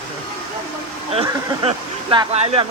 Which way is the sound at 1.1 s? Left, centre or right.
Right.